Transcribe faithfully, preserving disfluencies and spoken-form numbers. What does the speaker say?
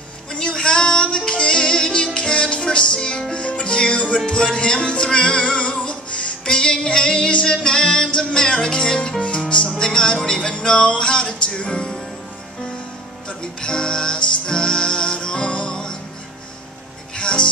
When you have a kid, you can't foresee what you would put him through. Being Asian and American, something I don't even know how to do. But we pass that on. We pass.